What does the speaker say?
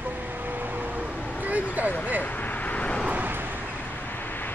一回みたいだね。